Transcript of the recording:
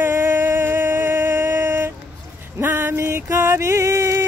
Namikabi.